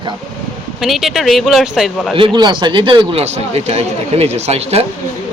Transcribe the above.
মানে এটা একটা রেগুলার সাইজ বলা যায়। রেগুলার সাইজ, এটা রেগুলার সাইজ। এটা এই যে দেখেন, এই যে সাইজটা।